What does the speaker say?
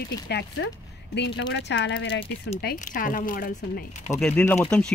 Tick talks దీంట్లో కూడా చాలా వెరైటీస్ ఉంటాయి, చాలా మోడల్స్ ఉన్నాయి. ఓకే, దీంట్లో మొత్తం.